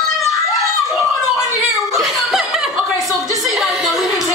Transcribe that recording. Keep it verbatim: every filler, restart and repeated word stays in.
What's going on here? Okay, so just so you guys know, we've been